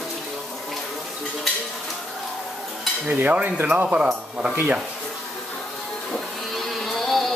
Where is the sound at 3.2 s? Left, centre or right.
Right.